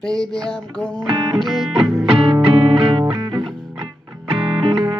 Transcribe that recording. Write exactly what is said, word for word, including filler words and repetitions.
Baby, I'm gonna get you.